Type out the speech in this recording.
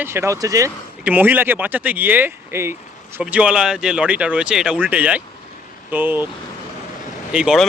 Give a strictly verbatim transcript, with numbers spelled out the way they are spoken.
সেটা হচ্ছে যে একটি মহিলাকে বাঁচাতে গিয়ে এই সবজিওয়ালা যে লরিটা রয়েছে এটা উল্টে যায়। তো এই গরমে।